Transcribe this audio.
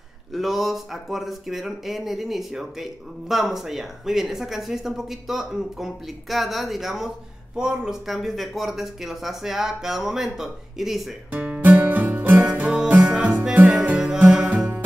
Los acordes que vieron en el inicio, ok, vamos allá. Muy bien, esa canción está un poquito complicada, digamos, por los cambios de acordes que los hace a cada momento. Y dice: con las cosas te negan.